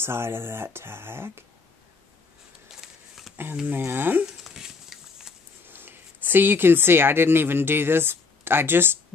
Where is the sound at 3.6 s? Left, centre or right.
Right.